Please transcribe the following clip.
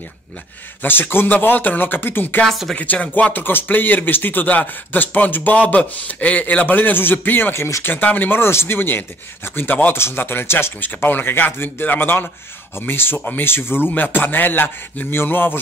La seconda volta non ho capito un cazzo perché c'erano quattro cosplayer vestiti da SpongeBob e la balena Giuseppina, ma che mi schiantavano in mano, non sentivo niente. La quinta volta sono andato nel cesso che mi scappava una cagata della Madonna. Ho messo il volume a panella nel mio nuovo.